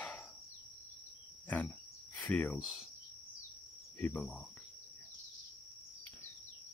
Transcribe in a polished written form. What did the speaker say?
And feels he belongs.